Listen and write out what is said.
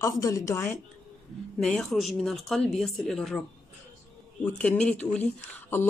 أفضل الدعاء ما يخرج من القلب يصل إلى الرب. وتكملي تقولي.